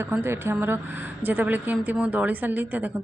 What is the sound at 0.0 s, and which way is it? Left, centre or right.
Speech, right.